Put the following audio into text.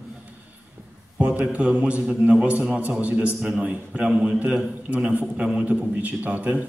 Poate că mulți dintre dumneavoastră nu ați auzit despre noi prea multe, nu ne-am făcut prea multă publicitate.